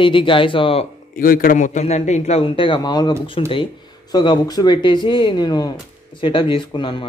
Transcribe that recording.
ఇది గాయస్, ఇగో ఇక్కడ మొత్తం ఏంటంటే ఇంట్లో ఉంటాయి కదా మామూలుగా బుక్స్ ఉంటాయి. సో ఆ బుక్స్ పెట్టేసి నేను సెటప్ చేసుకున్నాను అనమాట.